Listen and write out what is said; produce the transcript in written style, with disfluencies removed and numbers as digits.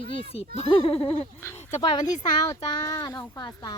20 จะปล่อยวันที่20จ้า น้องฟ้าใส